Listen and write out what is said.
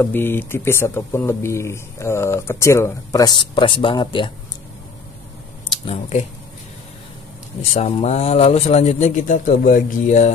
Lebih tipis ataupun lebih kecil, press banget ya. Nah, oke. Ini sama. Lalu selanjutnya kita ke bagian